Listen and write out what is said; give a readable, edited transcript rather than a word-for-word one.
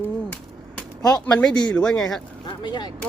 เพราะมันไม่ดีหรือว่าไงฮะ นะไม่ใช่ก็